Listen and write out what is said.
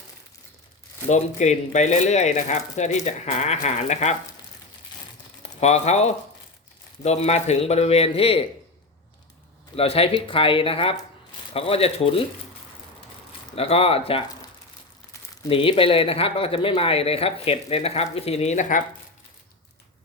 ดมกลิ่นไปเรื่อยๆนะครับ เพื่อที่จะหาอาหารนะครับ พอเขา ดมมาถึงบริเวณที่ เราใช้พริกไทยนะครับ เขาก็จะฉุน แล้วก็จะ หนีไปเลยนะครับแล้วก็จะไม่มาอีกเลยครับ เข็ดเลยนะครับ วิธีนี้นะครับ